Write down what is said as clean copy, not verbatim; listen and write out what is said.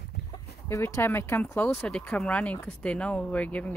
Every time I come closer, they come running because they know we're giving.